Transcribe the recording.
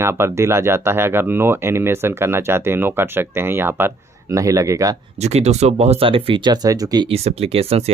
यहाँ पर दिल आ जाता है। अगर नो एनिमेशन करना चाहते हैं नो कर सकते हैं, यहाँ पर नहीं लगेगा। जो कि दोस्तों बहुत सारे फीचर्स है जो कि इस एप्लीकेशन से।